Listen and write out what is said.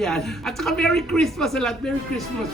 Yan. At saka Merry Christmas sa lahat. Merry Christmas.